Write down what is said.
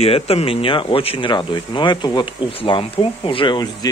И это меня очень радует. Но эту вот уф-лампу уже вот здесь.